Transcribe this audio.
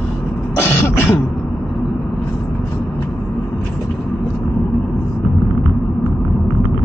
(no speech)